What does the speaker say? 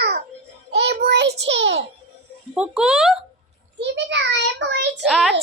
এই বইছে। পোকো। টিভিটা এই বইছে। আচ্ছা।